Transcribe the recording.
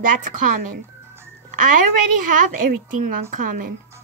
That's common. I already have everything on common.